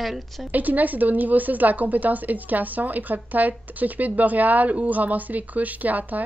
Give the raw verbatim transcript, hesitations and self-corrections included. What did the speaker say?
Elle, tu sais. Equinox est au niveau six de la compétence éducation. Il pourrait peut-être s'occuper de Boréal ou ramasser les couches qu'il y a à terre.